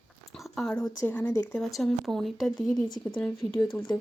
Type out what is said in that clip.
আর হচ্ছে এখানে দেখতে পাচ্ছ আমি পনিরটা দিয়ে দিয়েছি, কিন্তু আমি ভিডিও তুলতে।